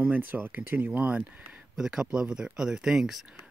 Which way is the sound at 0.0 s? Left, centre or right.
Right.